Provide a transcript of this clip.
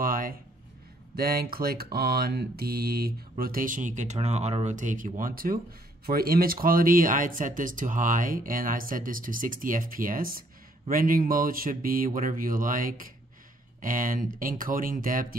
Y. Then click on the rotation. You can turn on AutoRotate if you want to. For image quality, I'd set this to high and I set this to 60 FPS. Rendering mode should be whatever you like. And encoding depth,